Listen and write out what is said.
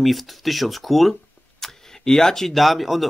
mi w 1000 kur i ja ci dam, one